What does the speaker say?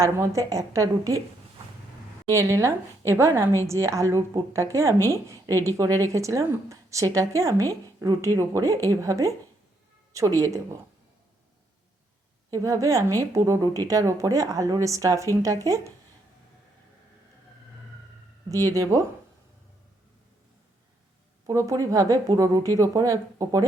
তার মধ্যে একটা রুটি নিয়ে নিলাম। এবার আমি যে আলুর পুরটাকে আমি রেডি করে রেখেছিলাম সেটাকে আমি রুটির ওপরে এইভাবে ছড়িয়ে দেব। এভাবে আমি পুরো রুটিটার ওপরে আলুর স্টাফিংটাকে দিয়ে দেব। পুরোপুরিভাবে পুরো রুটির ওপরে।